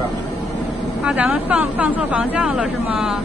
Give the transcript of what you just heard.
啊，咱们放错方向了是吗？